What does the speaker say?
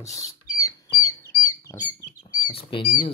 As peninhas.